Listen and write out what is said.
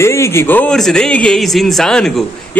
देखिए, गौर से देखिए इस इंसान को।